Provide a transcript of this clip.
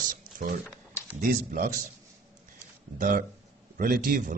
For these blocks, the relative